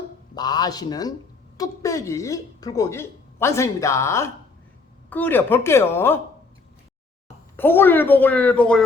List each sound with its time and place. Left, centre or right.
0.3 s speech: centre
7.5 s speech: centre